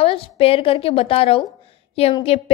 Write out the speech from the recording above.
Pair करके बता रहा हूँ कि हमके।